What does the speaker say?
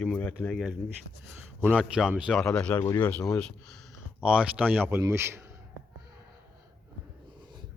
Cumhuriyeti'ne gelmiş. Hunat Camisi arkadaşlar, görüyorsunuz. Ağaçtan yapılmış.